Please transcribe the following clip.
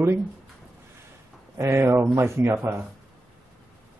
Building and I'm making up a